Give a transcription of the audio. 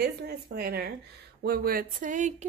Business planner where we're taking.